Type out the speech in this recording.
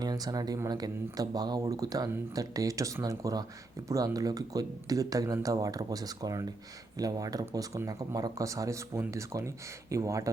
Onions అనేవి మనకి ఎంత బాగా ఉడికితే అంత టేస్ట్ వస్తుందని కూర. ఇప్పుడు అందులోకి కొద్దిగా తగినంత వాటర్ పోసేసుకోవాలండి. ఇలా వాటర్ పోసుకున్నాక మరొకసారి స్పూన్ తీసుకొని ఈ వాటర్.